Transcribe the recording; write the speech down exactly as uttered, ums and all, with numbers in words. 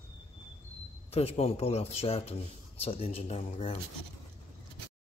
Finished pulling the pulley off the shaft and set the engine down on the ground.